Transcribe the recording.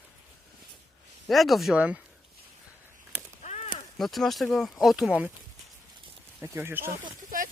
Ja go wziąłem. No ty masz tego. O, tu mam. Jakiegoś jeszcze. O, to tutaj.